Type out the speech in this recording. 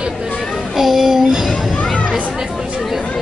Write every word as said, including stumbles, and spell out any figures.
Ε,